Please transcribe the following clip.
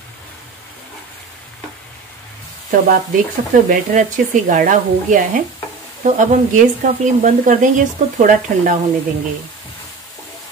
तो अब आप देख सकते हो बैटर अच्छे से गाढ़ा हो गया है। तो अब हम गैस का फ्लेम बंद कर देंगे, इसको थोड़ा ठंडा होने देंगे।